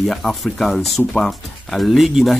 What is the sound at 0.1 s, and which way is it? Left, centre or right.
Speech, centre.